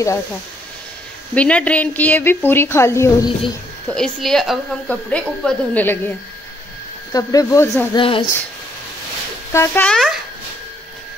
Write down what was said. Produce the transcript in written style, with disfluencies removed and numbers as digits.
रहा था, बिना ड्रेन किए भी पूरी खाली हो रही थी, तो इसलिए अब हम कपड़े ऊपर धोने लगे हैं। कपड़े बहुत ज़्यादा आज। काका।